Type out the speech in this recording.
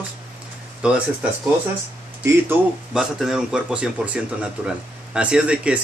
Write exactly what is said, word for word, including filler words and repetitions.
Todas estas cosas, y tú vas a tener un cuerpo cien por ciento natural. Así es de que